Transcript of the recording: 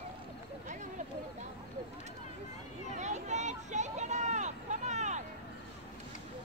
I know how to put it down. Nathan, shake it off! Come on!